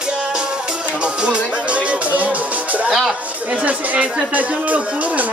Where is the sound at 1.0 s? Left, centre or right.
Right.